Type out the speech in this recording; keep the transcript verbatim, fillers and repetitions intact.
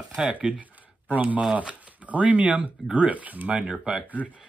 Package from uh, Premium Grips Manufacturers.